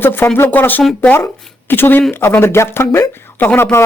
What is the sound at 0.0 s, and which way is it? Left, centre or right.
Speech, left.